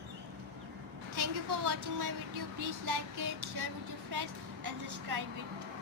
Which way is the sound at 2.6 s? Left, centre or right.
Right.